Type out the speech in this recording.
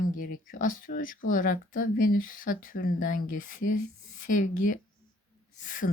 Gerekiyor. Astrolojik olarak da Venüs-Satürn dengesi sevgi sınırı.